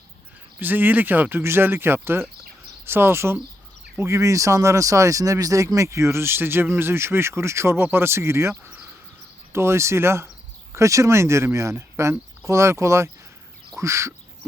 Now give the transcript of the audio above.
Bize iyilik yaptı, güzellik yaptı. Sağ olsun bu gibi insanların sayesinde biz de ekmek yiyoruz. İşte cebimize 3-5 kuruş çorba parası giriyor. Dolayısıyla kaçırmayın derim yani. Ben kolay kolay kuş